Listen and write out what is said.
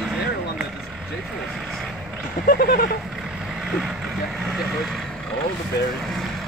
These aerial under just G-forces. Yeah, boys. All the berries.